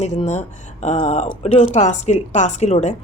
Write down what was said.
ഇരുന്ന് ഒരു ടാസ്കിലൂടെ.